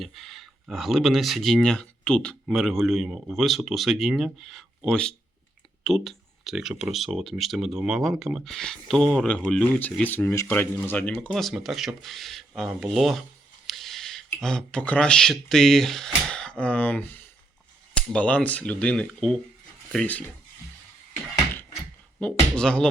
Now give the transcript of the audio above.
Глибини сидіння. Тут ми регулюємо висоту сидіння. Ось тут, це якщо просовувати між цими двома ланками, то регулюється відстань між передніми і задніми колесами так, щоб було покращити баланс людини у кріслі. Ну, загалом.